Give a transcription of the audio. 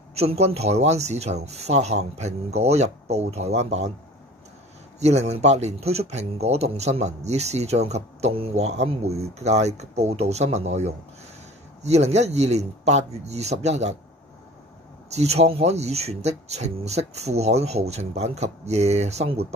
進軍台灣市場，發行《蘋果日報》台灣版。2008年推出蘋果動新聞，以視像及動畫媒介報導新聞內容。2012年8月21日，自創刊以存的情色副刊豪情版及夜生活版。